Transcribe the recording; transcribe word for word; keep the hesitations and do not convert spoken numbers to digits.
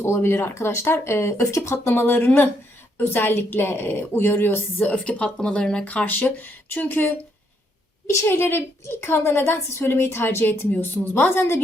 Olabilir arkadaşlar. Ee, öfke patlamalarını özellikle uyarıyor sizi öfke patlamalarına karşı. Çünkü bir şeyleri ilk anda nedense söylemeyi tercih etmiyorsunuz. Bazen de.